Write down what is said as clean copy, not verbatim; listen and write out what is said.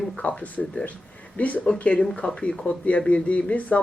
Kapısıdır. Biz o kerim kapıyı kodlayabildiğimiz zaman